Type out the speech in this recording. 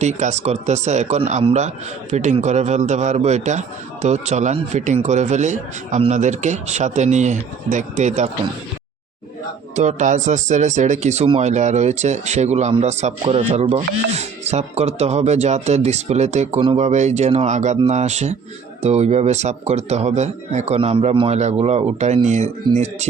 কাজ করতেছে। এখন আমরা ফিটিং করে ফেলতে পারবো এটা। তো চলেন ফিটিং করে ফেলি, আপনাদেরকে সাথে নিয়ে দেখতেই থাকুন। তো টাইলস ছেড়ে ছেড়ে কিছু ময়লা রয়েছে, সেগুলো আমরা সাফ করে ফেলবো। সাফ করতে হবে যাতে ডিসপ্লেতে কোনোভাবেই যেন আঘাত না আসে, তো ওইভাবে সাফ করতে হবে। এখন আমরা ময়লাগুলো উঠাই নিয়ে নিচ্ছি।